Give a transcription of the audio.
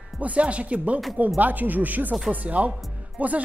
Você acha que banco combate injustiça social? Você